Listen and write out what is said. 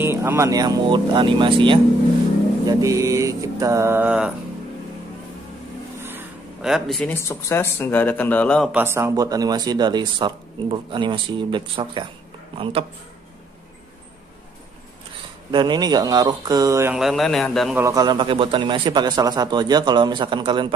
Aman ya mood animasinya. Jadi kita lihat di sini sukses, nggak ada kendala pasang buat animasi dari Shark, buat animasi Black Shark ya. Mantap. Dan ini nggak ngaruh ke yang lain-lain ya. Dan kalau kalian pakai buat animasi, pakai salah satu aja. Kalau misalkan kalian